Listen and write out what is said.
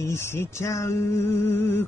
しちゃう。